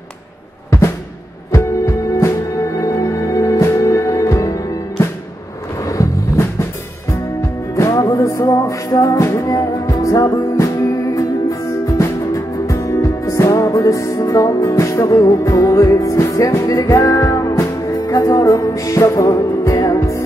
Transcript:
Добуду слов, чтоб не забыть, забуду сном, чтобы уплыть к тем берегам, которым счету нет.